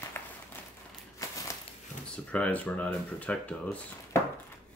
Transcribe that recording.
I'm surprised we're not in Protectos.